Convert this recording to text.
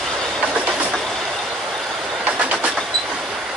(no speech)